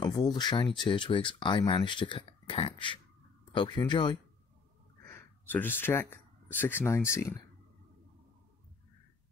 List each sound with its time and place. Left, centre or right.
0.0 s speech: centre